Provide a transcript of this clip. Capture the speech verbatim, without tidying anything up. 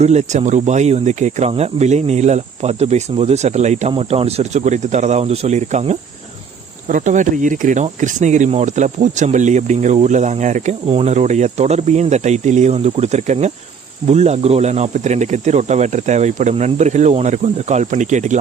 லட்சம் ரூபாய் வந்து கேட்குறாங்க. விலை நேரில் பார்த்து பேசும்போது சற்று லைட்டாக மட்டும் அனுசரித்து குறைத்து தரதாக வந்து சொல்லியிருக்காங்க. ரொட்டவேட்டர் இருக்கிற இடம் கிருஷ்ணகிரி மாவட்டத்தில் போச்சம்பள்ளி அப்படிங்கிற ஊரில் தாங்க இருக்குது. ஓனருடைய தொடர்பையும் இந்த டைட்டிலேயே வந்து கொடுத்துருக்காங்க. புல் அக்ரோவில் நாற்பத்தி ரெண்டு கத்தி ரொட்டவேட்டர் தேவைப்படும் நண்பர்கள் ஓனருக்கு வந்து கால் பண்ணி கேட்டுக்கலாம்.